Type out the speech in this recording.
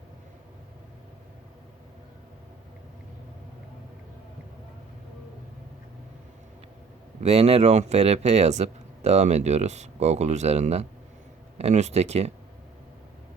VNROM FRP yazıp devam ediyoruz Google üzerinden. En üstteki.